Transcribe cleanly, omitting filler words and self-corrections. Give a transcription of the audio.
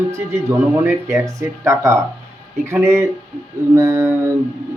হচ্ছে যে জনগণের ট্যাক্সের টাকা এখানে।